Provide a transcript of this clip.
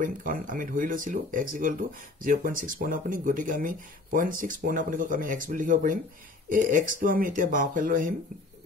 পাৰিম, কাৰণ আমি ধৰি লৈছিলোঁ x equal to 0.6 পৌনঃপুনিক। গতিকে আমি 0.6 পৌনঃপুনিকক আমি এক্স বুলি লিখিব পাৰিম। এই এক্সটো আমি এতিয়া বাওঁফালে লৈ আহিম।